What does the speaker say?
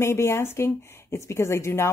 May be asking, it's because I do not